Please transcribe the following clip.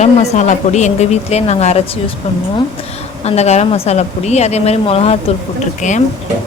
கரம் மசாலா பொடி எங்கள் வீட்டிலே நாங்கள் அரைச்சி யூஸ் பண்ணுவோம், அந்த கரம் மசாலா பொடி. அதே மாதிரி மிளகாத்தூள் போட்டிருக்கேன்.